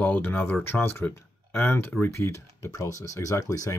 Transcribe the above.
Load another transcript and repeat the process exactly same.